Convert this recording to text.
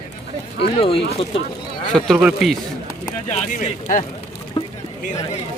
এগুলো ওই 70। 70 করে পিস। হ্যাঁ।